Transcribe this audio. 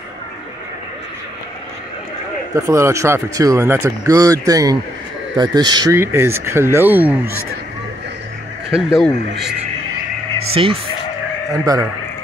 Definitely a lot of traffic too, and that's a good thing that this street is closed. Closed. Safe and better.